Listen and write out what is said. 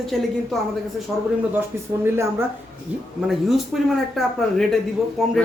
চাইলে কিন্তু আমাদের কাছে সর্বনিম্ন 10 পিস ফোন নিলে আমরা মানে হিউজ পরিমাণে একটা আপনার রেটে দিব, কম রেটে।